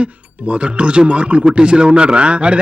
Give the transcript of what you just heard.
మొదటి రోజే మార్కులు కొట్టేసేలా ఉన్నాడు రా. వాడి.